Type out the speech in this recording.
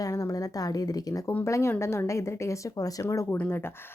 നമ്മളിതിനകത്ത് add ചെയ്തിരിക്കുന്നത്. കുമ്പളങ്ങ ഉണ്ടെന്നുണ്ടെങ്കിൽ ഇതിന്റെ ടേസ്റ്റ് കുറച്ചും കൂടെ കൂടും കേട്ടോ.